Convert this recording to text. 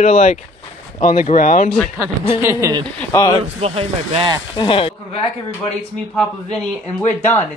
Like on the ground. I kind of did. Oh. It was behind my back. Welcome back, everybody. It's me, Papa Vinny, and we're done.